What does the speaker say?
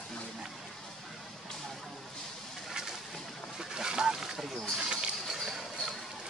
នៅណាចាប់បានព្រាវ។